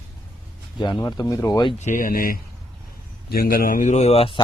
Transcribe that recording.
જાનવર તો મિત્રો હોય જ છે અને જંગલમાં મિત્રો એવા.